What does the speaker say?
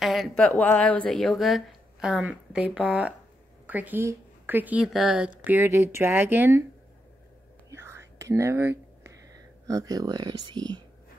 But while I was at yoga, they bought Cricky the bearded dragon. I can never, okay, where is he?